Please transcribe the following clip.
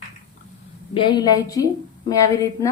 બે ઇલાયચી મેં આવી રીતના.